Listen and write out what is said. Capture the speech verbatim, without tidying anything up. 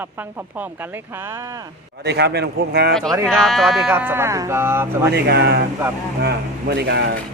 รับฟังพร้อมๆกันเลยค่ะ สวัสดีครับแม่น้องพุ่มครับ สวัสดีครับ สวัสดีครับ สวัสดีครับ สวัสดีครับ ครับ อ่าเมื่อนี้ก็